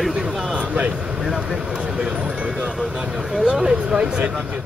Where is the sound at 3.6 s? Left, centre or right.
Right.